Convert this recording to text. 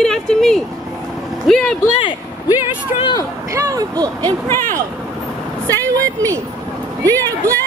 After me. We are black. We are strong, powerful, and proud. Say with me. We are black.